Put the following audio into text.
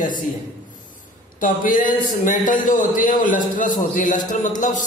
कैसी है। तो अपीयरेंस मेटल जो होती है वो लस्ट्रस होती है। लस्टर मतलब